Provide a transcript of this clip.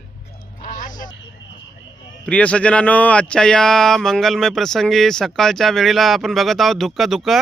प्रिय सज्जनांनो, आजच्या या मंगलमय प्रसंगी सकाळच्या वेळेला आपण बघत आहोत धुक्क धुक्क.